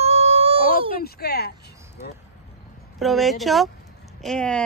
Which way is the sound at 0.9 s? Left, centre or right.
Left.